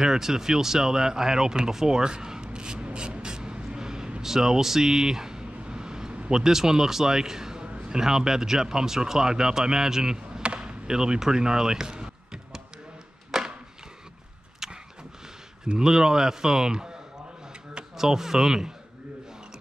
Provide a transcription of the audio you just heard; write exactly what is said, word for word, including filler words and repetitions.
Compare it to the fuel cell that I had opened before. So we'll see what this one looks like and how bad the jet pumps are clogged up. I imagine it'll be pretty gnarly. And look at all that foam. It's all foamy.